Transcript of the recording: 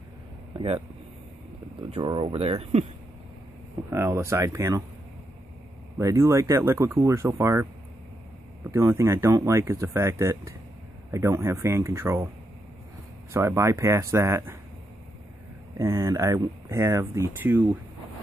I got the drawer over there. Well, the side panel. But I do like that liquid cooler so far. But the only thing I don't like is the fact that I don't have fan control. So I bypass that, and I have the two.